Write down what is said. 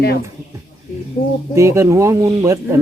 แล้ว ตีปู ตีกันหัวมุนเบิด